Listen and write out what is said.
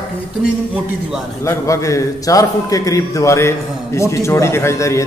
इतनी मोटी दीवार है, लगभग 4 फुट के करीब दीवारें इसकी चौड़ी दिखाई दे रही है।